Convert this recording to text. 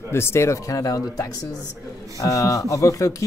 The state of Canada on the taxes. Overclocky